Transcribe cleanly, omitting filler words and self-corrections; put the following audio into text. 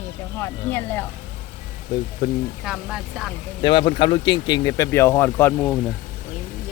นี่ก็ฮอดเฮียนแล้ว เพิ่น ข้ามบ้านสร้าง แต่ว่าเพิ่นขับรถเก่งๆ เนี่ย แป๊บเดียวฮอดก่อนหมู่พู้นนะ โอ้ย อย